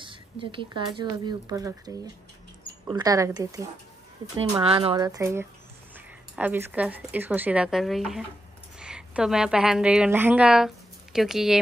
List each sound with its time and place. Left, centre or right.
0.0 s speech: centre
2.9 s a woman's voice: centre